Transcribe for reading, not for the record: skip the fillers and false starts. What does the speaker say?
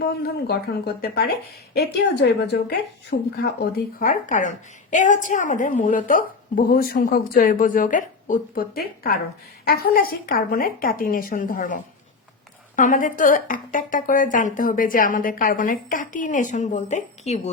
বন্ধন গঠন করতে পারে। এটিও জৈব যৌগের সংখ্যা অধিক হওয়ার কারণ। এ হচ্ছে আমাদের মূলত বহু সংখ্যক জৈব যৌগের উৎপত্তির কারণ। এখন আসি কার্বনের ক্যাটিনেশন ধর্ম। আমাদের তো একটা একটা করে জানতে হবে যে আমাদের কার্বনের ক্যাটিনেশন বলতে কি।